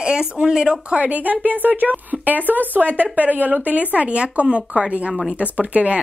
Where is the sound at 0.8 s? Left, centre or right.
Right.